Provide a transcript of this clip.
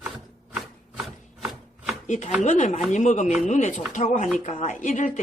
이 당근을 많이 먹으면 눈에 좋다고 하니까 이럴 때.